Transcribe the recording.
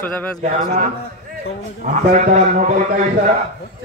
Umpire দ্বারা no ball का इशारा।